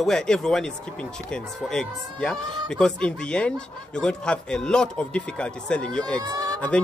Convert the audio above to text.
Where everyone is keeping chickens for eggs, yeah? Because in the end, you're going to have a lot of difficulty selling your eggs. And then